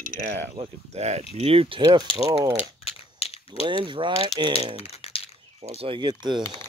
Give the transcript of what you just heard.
Yeah, look at that. Beautiful. Blends right in. Once I get the